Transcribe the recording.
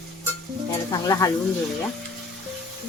त्याला चांगलं हलवून घेऊया.